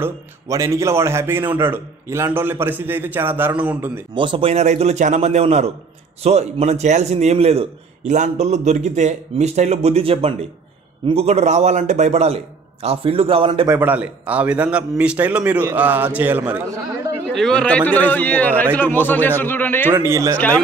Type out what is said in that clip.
వాడు ఎన్నికల వాడు హ్యాపీగానే ఉంటాడు. ఇలాంటి వాళ్ళ పరిస్థితి అయితే చాలా దారుణంగా ఉంటుంది. మోసపోయిన రైతులు చాలా మందే ఉన్నారు. సో మనం చేయాల్సింది ఏం లేదు, ఇలాంటి వాళ్ళు దొరికితే మీ స్టైల్లో బుద్ధి చెప్పండి. ఇంకొకటి రావాలంటే భయపడాలి, ఆ ఫీల్డ్కి రావాలంటే భయపడాలి. ఆ విధంగా మీ స్టైల్లో మీరు చేయాలి. మరి ఇగో ఎంతమంది రైతులు మోసం చేస్తున్నారు చూడండి. చూడండి ఈ.